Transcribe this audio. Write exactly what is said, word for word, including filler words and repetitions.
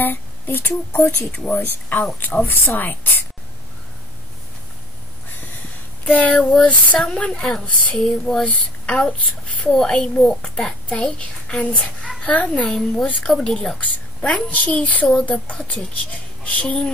Little cottage was out of sight. There was someone else who was out for a walk that day, and her name was Goldilocks. When she saw the cottage, she